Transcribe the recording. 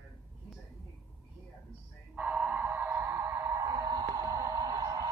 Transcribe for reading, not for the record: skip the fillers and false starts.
He said he had the same reaction.